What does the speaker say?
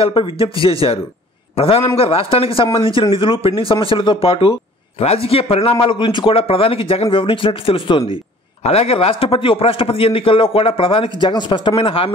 విజ్ఞప్తి చేశారు. ప్రధానంగా రాష్ట్రానికి సంబంధించిన నిధులు, పెండింగ్ సమస్యలతో పాటు రాజకీయ పరిణామాల గురించి కూడా ప్రధానికి జగన్ వివరించినట్లు తెలుస్తోంది. అలాగే రాష్ట్రపతి, ఉపరాష్ట్రపతి ఎన్నికల్లో కూడా ప్రధానికి జగన్ స్పష్టమైన హామీ.